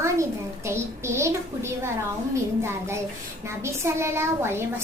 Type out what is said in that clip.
மானிடத்தை பேணக்கூடியவராகவும் இருந்தார்கள். நபி ஸல்லல்லாஹு அலைஹி.